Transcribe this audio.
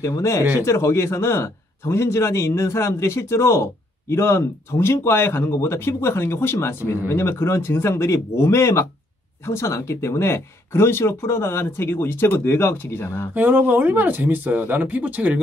때문에 그래. 실제로 거기에서는 정신질환이 있는 사람들이 실제로 이런 정신과에 가는 것보다 피부과에 가는 게 훨씬 많습니다. 왜냐면 그런 증상들이 몸에 막 상처 남기 때문에 그런 식으로 풀어나가는 책이고 이 책은 뇌과학 책이잖아. 여러분 얼마나 재밌어요. 나는 피부책을.